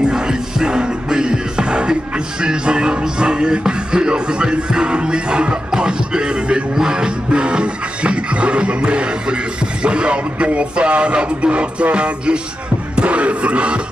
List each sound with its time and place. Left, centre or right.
0.1 s music: right
9.8 s speech: right
12.9 s music: right